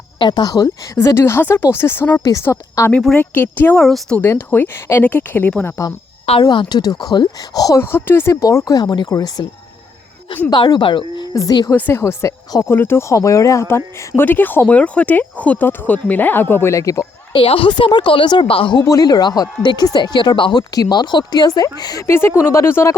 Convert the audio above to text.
এটা হ'ল যে 2025 চনৰ পিছত আমিবোৰে কেতিয়াও আৰু ষ্টুডেণ্ট হৈ এনেকৈ খেলিব নাপাম, আৰু আনটো দুখ হ'ল শৈশৱটোৱে যে বৰকৈ আমনি কৰিছিল। বাৰু, যি হৈছে হৈছে, সকলোতো সময়ৰে আহ্বান, গতিকে সময়ৰ সৈতে সোঁতত সোঁত মিলাই আগুৱাবই লাগিব। এয়া হৈছে আমাৰ কলেজৰ বাহুবলী ল'ৰাহঁত। দেখিছে সিহঁতৰ বাহুত কিমান শক্তি আছে। পিছে কোনোবা দুজন আকৌ।